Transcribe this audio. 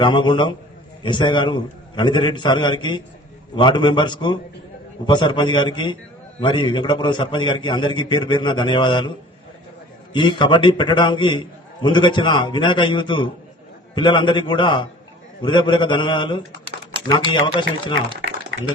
Ramagundam SI గారు రణితరెడ్డి sir గారికి, ward members కు, ఉప సర్పంచ్ గారికి, మరి వెంకటాపురం సర్పంచ్ గారికి అందరికీ పేరు పేరున ధన్యవాదాలు. ఈ కబడ్డీ పెట్టడానికి ముందుకొచ్చిన వినాయక యూత్ పిల్లలందరికీ కూడా హృదయపూర్వక ధన్యవాదాలు. నాకు ఈ అవకాశం ఇచ్చిన.